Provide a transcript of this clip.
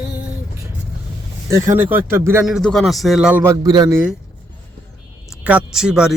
এখানে কয়েকটা বিরিয়ানির দোকান আছে, লালবাগ বিরিয়ানি, কাচ্চি বাড়ি।